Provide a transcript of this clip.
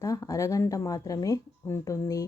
అరగంట మాత్రమే ఉంటుంది.